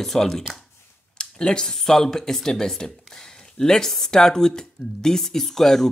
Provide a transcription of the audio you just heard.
Solve it. Let's solve step by step. Let's start with this square root.